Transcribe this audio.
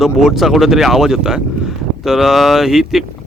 बोटचा कुठेतरी आवाज येतो आहे. तर ही ती.